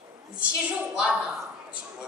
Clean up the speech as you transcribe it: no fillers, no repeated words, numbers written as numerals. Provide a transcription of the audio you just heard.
你75万呢？